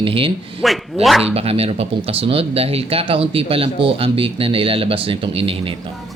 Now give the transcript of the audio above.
Inahin. Wait, what? Dahil baka meron pa pong kasunod dahil kakaunti pa lang po ang biik na nailalabas nitong inahin nito.